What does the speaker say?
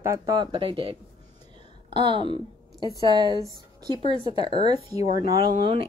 That thought, but I did. It says, keepers of the earth, you are not alone.